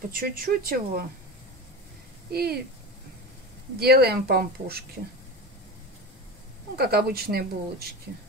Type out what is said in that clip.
По чуть-чуть его и делаем пампушки. Ну, как обычные булочки.